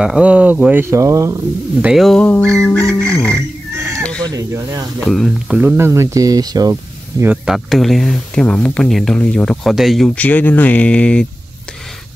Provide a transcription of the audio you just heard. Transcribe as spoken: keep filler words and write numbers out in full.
Ơ của ấy số đéo của lúc năng nó chỉ số nhiều tạt từ lên thế mà mất bao nhiêu đâu rồi nó có thể dùng chia thế này.